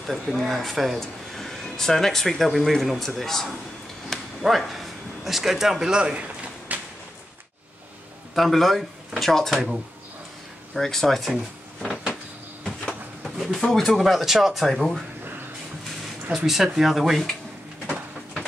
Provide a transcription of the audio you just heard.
They've been fed. So next week they'll be moving on to this. Right, let's go down below. Down below, chart table. Very exciting. But before we talk about the chart table, as we said the other week,